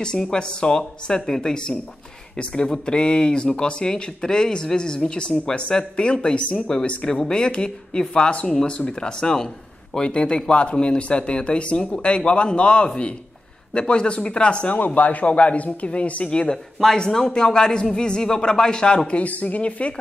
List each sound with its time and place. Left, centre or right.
0.3 s speech: left
15.0 s speech: left
16.8 s speech: centre; by 19.9 s left